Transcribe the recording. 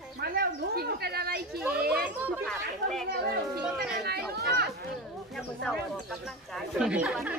มาแล้วหนู ขิงเป็นอะไรขิง สุขภาพแข็งแรงเด้อ ขิงเป็นอะไรลูก ยามมื้อเช้าออกกำลังกาย